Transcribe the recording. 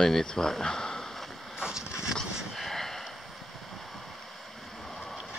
Neat spot.